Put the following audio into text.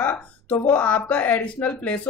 तो वो आपका एडिशनल प्लेस।